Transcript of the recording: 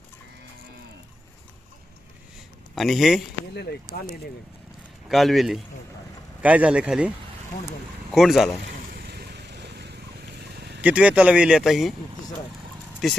आणि हे? काल वेली. काय झाले खाली? कोण झाला? किती वेळ त्याला वेली आता ही? तिसरा.